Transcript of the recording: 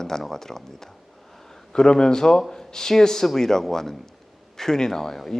단어가 들어갑니다. 그러면서 CSV라고 하는 표현이 나와요. 이